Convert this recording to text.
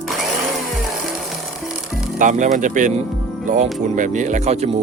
ตำแล้วมันจะเป็นละอองฝุ่นแบบนี้แล้วเข้าจมูก